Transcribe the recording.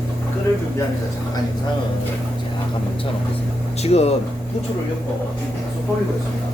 끓을 준비하면서 잠깐 영상을 잠깐 멈춰 놓겠습니다. 지금 후추를 넣고 계속 돌리고 있습니다.